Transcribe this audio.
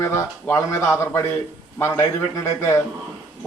మీద వాళ్ళ మీద ఆధారపడి మన డైరీ పెట్టినట్టయితే.